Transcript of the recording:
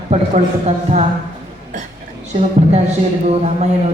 ಪಡ್ಕೊಳ್ತಕ್ಕಂಥ ಶಿವಪ್ರಕಾಶ್ ಅವರಿಗೂ ರಾಮಯ್ಯನವರಿಗೂ.